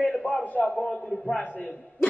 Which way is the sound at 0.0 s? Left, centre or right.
Left.